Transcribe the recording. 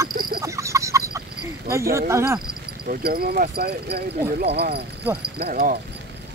Đây gì tao ha. Rồi chơi mà sai cái đồ lọ ha. Đây lọ.